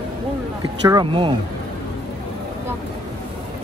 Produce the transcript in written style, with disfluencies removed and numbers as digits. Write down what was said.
Picture mo.